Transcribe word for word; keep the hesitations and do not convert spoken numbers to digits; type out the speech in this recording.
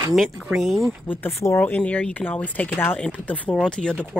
mint green with the floral in there. You can always take it out and put the floral to your decor.